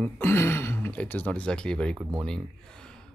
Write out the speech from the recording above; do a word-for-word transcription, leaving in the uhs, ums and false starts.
It is not exactly a very good morning.